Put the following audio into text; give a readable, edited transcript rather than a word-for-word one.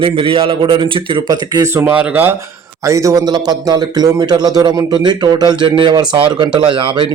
మిర్యాలగూడ నుంచి తిరుపతికి సుమారుగా 514 కిలోమీటర్ల దూరం ఉంటుంది. Total journey hours 6 గంటల 50.